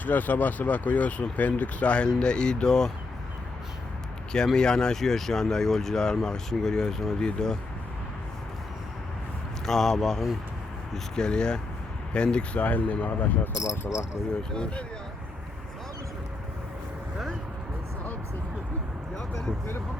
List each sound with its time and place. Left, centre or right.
0.0 s speech: left; by 2.9 s centre
4.5 s speech: centre
9.6 s speech: centre
12.6 s speech: left
14.5 s speech: centre